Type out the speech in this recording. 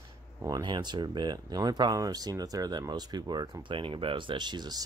We'll enhance her a bit. The only problem I've seen with her that most people are complaining about is that she's a